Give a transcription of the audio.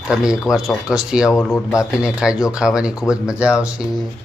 તમે એકવાર ચોક્કસથી આવો લોટ બાફીને ખાઈજો, ખાવાની ખૂબ જ મજા આવશે.